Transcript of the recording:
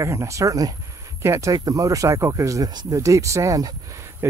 And I certainly can't take the motorcycle because the deep sand.